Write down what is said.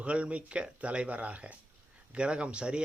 புகழ்மிக்க தலைவராக, கிரகம்.